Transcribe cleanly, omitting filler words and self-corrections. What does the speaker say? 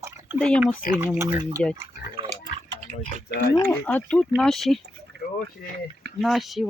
Даємо свиням, вони їдять. Ну, а тут наші.